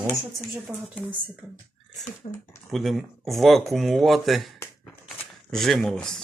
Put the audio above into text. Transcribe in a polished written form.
Що це вже багато насипало. Сипало. Будемо вакуумувати жимолость.